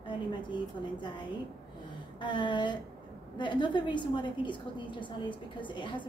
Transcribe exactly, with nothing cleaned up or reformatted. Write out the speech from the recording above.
Early medieval in date. Uh, the, another reason why they think it's called Needless Alley is because it has a